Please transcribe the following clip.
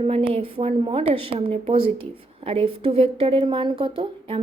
মানে F1 mod আর সামনে positive. আর F2 ভেক্টরের মান কত?